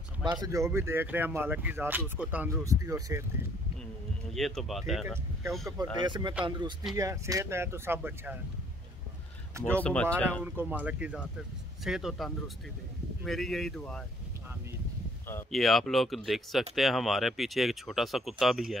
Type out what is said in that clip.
बस जो भी देख रहे हैं, मालिक की ज़ात उसको तंदुरुस्ती और सेहत दे। ये तो बात है ना, क्योंकि परदेश में तंदुरुस्ती है, सेहत है तो सब अच्छा है। जो बीमार है उनको मालिक की ज़ात सेहत और तंदुरुस्ती दे, मेरी यही दुआ है। आमीन। ये आप लोग देख सकते हैं, हमारे पीछे एक छोटा सा कुत्ता भी है।